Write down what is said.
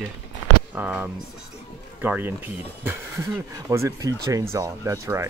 Guardian Peed. Was it Peed Chainsaw? That's right.